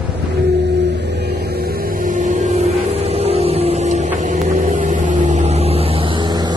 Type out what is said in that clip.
(no speech)